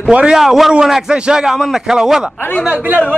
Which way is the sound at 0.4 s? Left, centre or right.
Centre.